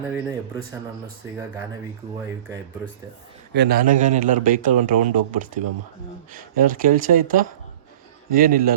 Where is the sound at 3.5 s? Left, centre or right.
Right.